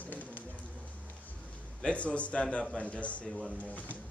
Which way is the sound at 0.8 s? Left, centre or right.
Left.